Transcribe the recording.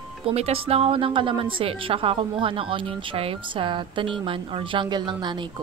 Pumitas lang ako ng kalamansi tsaka kumuha ng onion chive sa taniman or jungle ng nanay ko.